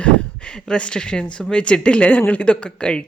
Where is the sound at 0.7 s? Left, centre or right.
Centre.